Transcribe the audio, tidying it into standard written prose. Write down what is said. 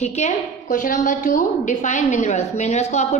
ठीक है। Question number 2, define minerals. Minerals को आपको